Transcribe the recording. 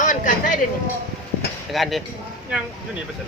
อันกันใช่เดี๋ยวนี้ กันดิ ยังอยู่นี่ไป